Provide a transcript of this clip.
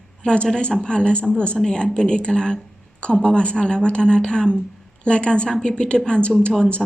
เราจะได้สัมผัสและสำรวจเสน่ห์อันเป็นเอกลักษณ์ของประวัติศาสตร์และวัฒนธรรม และการสร้างพิพิธภัณฑ์ชุมชน